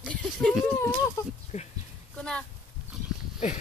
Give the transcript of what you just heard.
Godnat.